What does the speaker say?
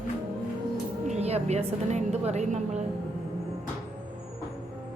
ഈ അഭ്യാസത്തിന് എന്ത് പറയും നമ്മൾ?